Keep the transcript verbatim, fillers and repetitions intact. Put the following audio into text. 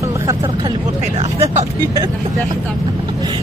في الآخر تنقلبوا لقينا حدا بعضياتنا. حدا حدا.